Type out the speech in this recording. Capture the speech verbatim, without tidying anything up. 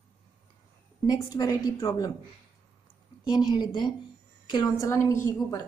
Next variety problem ಏನು ಹೇಳಿದ್ದೆ, ಕೆಲವೊಂದು ಸಲ ನಿಮಗೆ ಹೀಗೂ ಬರುತ್ತೆ.